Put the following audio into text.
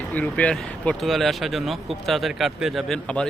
ইউরোপের পর্তুগালে আসার জন্য খুব তাড়াতাড়ি কার্ড পেয়ে যাবেন। আবার।